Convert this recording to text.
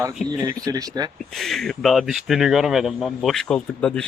Yine yükselişte. Daha düştüğünü görmedim ben. Boş koltukta.